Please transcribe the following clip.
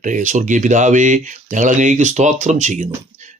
സ്വർഗീയ പിതാവേ, ഞങ്ങൾ അങ്ങേക്ക് സ്തോത്രം ചെയ്യുന്നു.